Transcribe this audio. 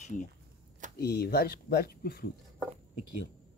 E vários, vários tipos de fruta. Aqui, ó.